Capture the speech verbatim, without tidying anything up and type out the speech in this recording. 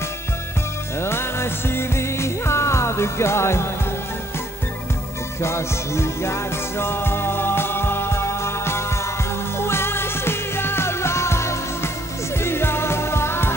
When I see the other guy, 'cause he got so. When I see your eyes, see your eyes.